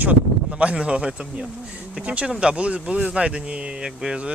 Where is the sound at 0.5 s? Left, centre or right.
Right.